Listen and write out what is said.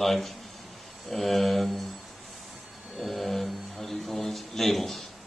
Like, how do you call it? Labels.